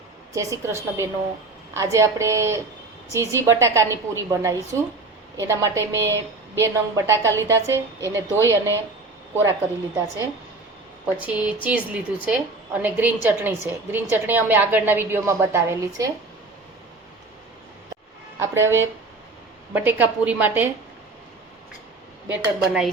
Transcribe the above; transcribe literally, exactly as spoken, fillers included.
જય શ્રી કૃષ્ણ બહેનો, આજે આપણે ચીઝી બટાકાની પૂરી બનાવીશું. એના માટે મેં બે નંગ બટાકા લીધા છે, એને ધોઈ અને કોરા કરી લીધા છે. પછી ચીઝ લીધું છે અને ગ્રીન ચટણી છે. ગ્રીન ચટણી અમે આગળના વિડીયોમાં બતાવેલી છે. આપણે હવે બટેકા પૂરી માટે બેટર બનાવી.